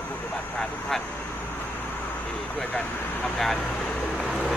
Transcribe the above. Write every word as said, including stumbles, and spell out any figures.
ผู้ปฏิบัติงานทุกท่าน ที่ช่วยกันทำงาน